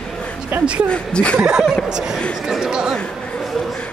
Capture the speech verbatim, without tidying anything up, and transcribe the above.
時間時間時間。時間。